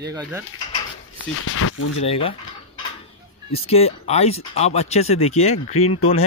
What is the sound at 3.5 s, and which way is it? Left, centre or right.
Speech, centre.